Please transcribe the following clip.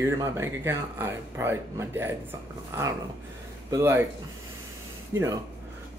In my bank account. I probably, my dad something, I don't know. But like, you know,